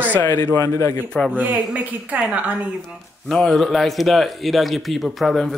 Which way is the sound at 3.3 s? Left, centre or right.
Centre.